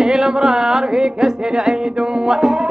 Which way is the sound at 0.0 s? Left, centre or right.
Right.